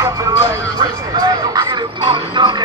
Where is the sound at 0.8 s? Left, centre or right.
Right.